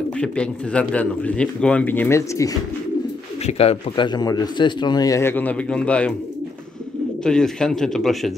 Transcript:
Przepiękny z Ardenów, z gołębi niemieckich. Pokażę może z tej strony, jak one wyglądają. Ktoś jest chętny, to proszę.